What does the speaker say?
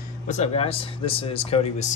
What's up, guys? This is Cody with